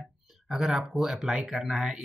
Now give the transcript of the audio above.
अगर आपको अप्लाई करना है।